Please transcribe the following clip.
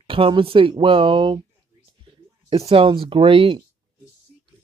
compensate well. It sounds great.